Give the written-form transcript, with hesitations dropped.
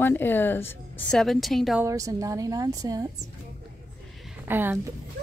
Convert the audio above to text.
One is $17.99, and